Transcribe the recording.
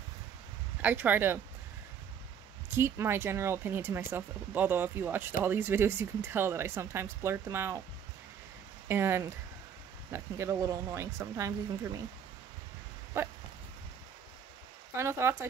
I try to keep my general opinion to myself, although if you watched all these videos, you can tell that I sometimes blurt them out, and that can get a little annoying sometimes, even for me. But final thoughts, I